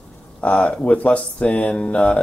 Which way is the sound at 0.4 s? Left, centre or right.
Left.